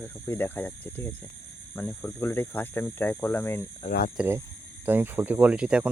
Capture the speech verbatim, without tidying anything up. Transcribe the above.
সব কিছু দেখা যাচ্ছে, ঠিক আছে। মানে ফোর কে কোয়ালিটি ফার্স্ট আমি ট্রাই করলাম এই রাত্রে। তো আমি ফোর কে কোয়ালিটিতে এখন।